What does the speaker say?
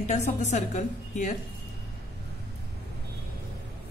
Centers of the circle here.